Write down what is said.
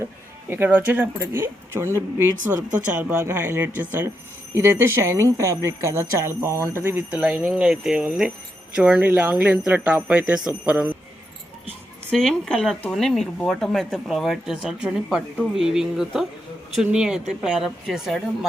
ఇక్కడ వచ్చేటప్పటికి చూడండి, బీడ్స్ వర్క్తో చాలా బాగా హైలైట్ చేశాడు. ఇదైతే షైనింగ్ ఫ్యాబ్రిక్ కదా, చాలా బాగుంటుంది. విత్ లైనింగ్ అయితే ఉంది. చూడండి, లాంగ్ లెంత్లో టాప్ అయితే సూపర్ ఉంది. సేమ్ కలర్తోనే మీకు బోటం అయితే ప్రొవైడ్ చేశాడు. చూడండి, పట్టు వీవింగ్తో చున్నీ అయితే పేరప్ చేశాడు.